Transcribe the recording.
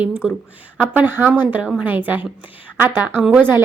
करू. आपण हा मंत्र म्हणायचा आहे. आता अंघोळ झाल्या.